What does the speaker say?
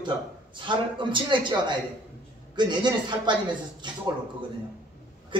살을 엄청나게 찌워놔야 돼. 그 내년에 살 빠지면서 계속 올라올 거거든요.